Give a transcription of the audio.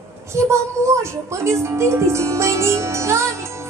Хіба може поміститись в мені камінь?